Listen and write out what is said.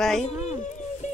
Bye.